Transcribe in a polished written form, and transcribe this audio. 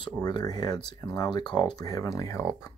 over their heads and loudly called for heavenly help.